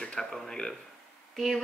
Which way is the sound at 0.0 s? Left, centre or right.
Centre.